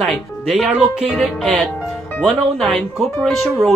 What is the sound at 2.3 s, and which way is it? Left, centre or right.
Speech, centre.